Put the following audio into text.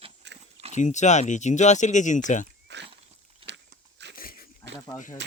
चिंच आली. चिंच असेल का चिंच? आता पावसाळ्यात.